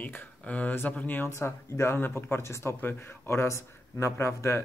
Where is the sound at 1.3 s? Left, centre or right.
Left.